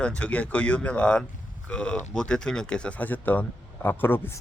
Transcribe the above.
저게 그 유명한 그 모 대통령께서 사셨던 아크로비스.